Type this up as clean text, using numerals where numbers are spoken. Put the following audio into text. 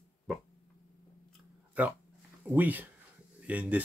Bon. Alors, oui, il y a une